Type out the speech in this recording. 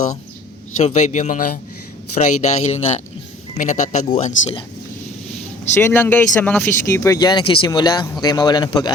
Survive yung mga fry dahil nga may natataguan sila. So yun lang guys, sa mga fish keeper dyan nagsisimula, huwag kayo mawala ng pag-asa.